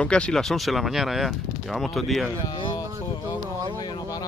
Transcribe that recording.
Son casi las 11 de la mañana ya. Llevamos todo el día.